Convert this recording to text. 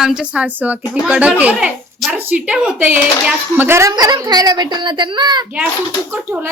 आमच्या सासवा किती कडक आहे. बरं, शिट्या होते गॅस. मग गरम गरम खायला भेटेल ना त्यांना. गॅसवर कुकर ठेवला.